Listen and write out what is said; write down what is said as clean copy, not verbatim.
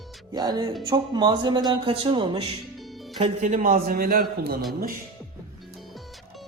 Yani çok malzemeden kaçınmamış, kaliteli malzemeler kullanılmış.